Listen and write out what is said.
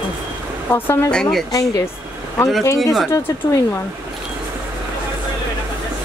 অসামের engage. Engage, এটা হচ্ছে 2 in 1।